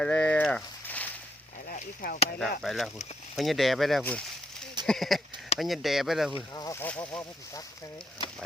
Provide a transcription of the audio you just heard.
แล้ว ไปแล้วอีเฒ่าไปแล้ว ไปแล้วพุ่นพญาแดไปแล้วพุ่น พญาแดไปแล้วพุ่น เอาพอพอพอพอสิซักแค่นี้ ไป